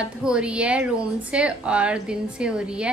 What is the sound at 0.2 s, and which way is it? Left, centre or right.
A woman's voice, centre.